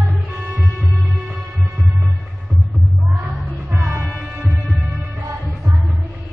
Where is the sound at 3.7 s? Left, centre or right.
Right.